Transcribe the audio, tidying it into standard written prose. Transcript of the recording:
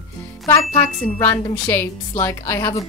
Backpacks in random shapes, like I have a